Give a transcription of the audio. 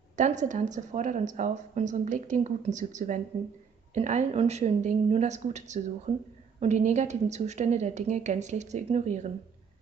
Danze Danze fordert uns auf, unseren Blick dem Guten zuzuwenden, in allen unschönen Dingen nur das Gute zu suchen und die negativen Zustände der Dinge gänzlich zu ignorieren.